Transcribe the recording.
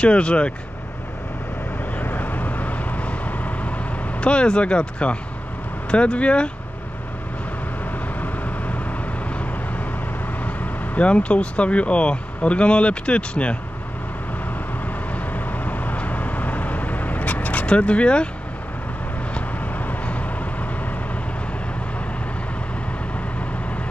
Ścieżek. To jest zagadka. Te dwie. Ja bym to ustawił, o, organoleptycznie. Te dwie.